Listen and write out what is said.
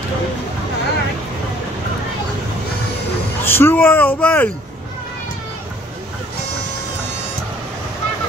CYOB.